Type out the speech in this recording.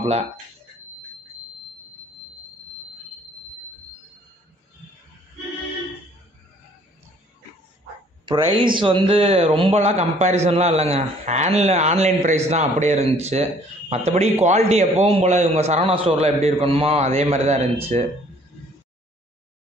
Price வந்து ரொம்பலாம் கம்பேரிசன்லாம் இல்லைங்க. ஆன்லைன் ப்ரைஸ் தான் அப்படியே இருந்துச்சு. மற்றபடி குவாலிட்டி எப்பவும் போல் உங்கள் சரவணா ஸ்டோரில் எப்படி இருக்கணுமோ அதே மாதிரி தான் இருந்துச்சு.